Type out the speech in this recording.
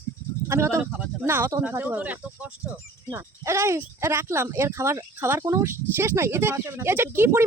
আমি অত ভালো খাবার দাবার। না, অত আমি খাওয়াতে পারবো না। তাতেও তোর এত কষ্ট। না, এরাই রাখলাম, এর খাবার খাওয়ার কোনো শেষ নাই। এতে খাওয়াতে হবে না, এ যে কি পরিমাণ।